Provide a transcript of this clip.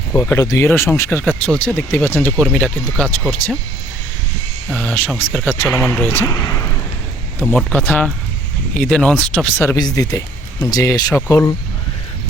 কুয়াকাটা 2-এরও সংস্কার কাজ চলছে। দেখতেই পাচ্ছেন যে কর্মীরা কিন্তু কাজ করছে, সংস্কার কাজ চলমান রয়েছে। তো মোট কথা, ঈদে ননস্টপ সার্ভিস দিতে যে সকল